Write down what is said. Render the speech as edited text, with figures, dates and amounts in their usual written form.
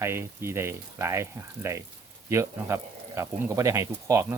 ข่ที่ได้หลายได้เยอะนะครับกับผมก็ไม่ได้ให้ทุกคอกเนาะ